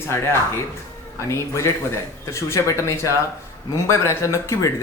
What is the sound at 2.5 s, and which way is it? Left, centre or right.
Speech, left.